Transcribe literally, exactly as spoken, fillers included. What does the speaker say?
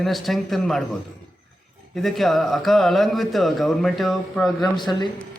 ಸ್ಟ್ರೆಂಗ್ತನ್ ಮಾಡ್ಬೋದು. ಇದಕ್ಕೆ ಅಕ along with government ಪ್ರೋಗ್ರಾಮ್ಸಲ್ಲಿ.